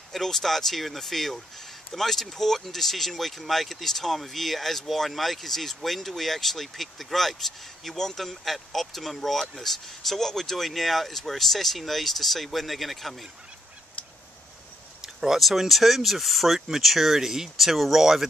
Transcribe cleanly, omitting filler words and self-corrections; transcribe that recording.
It all starts here in the field. The most important decision we can make at this time of year as winemakers is when do we actually pick the grapes? You want them at optimum ripeness. So what we're doing now is we're assessing these to see when they're going to come in. Right, so in terms of fruit maturity, to arrive at